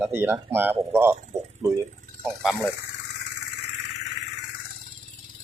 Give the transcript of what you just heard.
นาทีนะ มาผมก็บุกลุยห้องปั๊มเลย